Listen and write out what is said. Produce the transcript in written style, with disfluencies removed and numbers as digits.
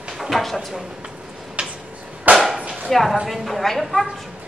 Packstation. Ja, da werden die reingepackt.